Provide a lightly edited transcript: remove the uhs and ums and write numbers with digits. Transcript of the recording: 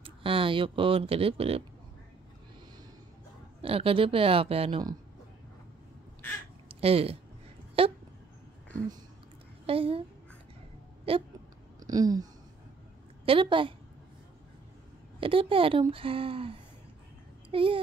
โยโกนกระดึบกระดึบ เอากระดึบไปเอานม เออ อึ๊บ ไปฮะ อึ๊บ กระดึบไป กระดึบไปเอานมค่ะ เย้